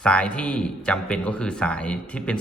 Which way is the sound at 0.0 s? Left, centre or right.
Centre.